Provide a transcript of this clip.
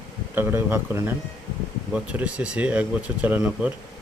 টাকাটাকে ভাগ করে নেন। বছরের শেষে এক বছর চালানোর পর।